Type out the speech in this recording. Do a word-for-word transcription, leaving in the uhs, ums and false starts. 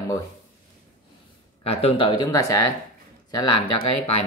mười. À, tương tự chúng ta sẽ sẽ làm cho cái bài.